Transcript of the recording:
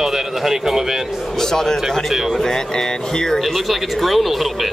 Saw that at the Honeycomb event. Saw that at the Honeycomb event, and here it looks like it's grown a little bit.